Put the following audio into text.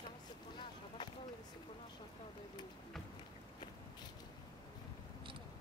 Samo se ponaša, baš voli da se ponaša kao da je glup.